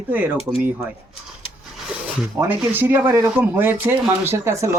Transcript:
তো এরকমই হয়। অনেকের সিঁড়ি আবার এরকম হয়েছে, মানুষের কাছে।